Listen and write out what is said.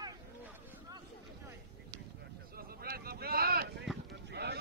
Забрать, забрать!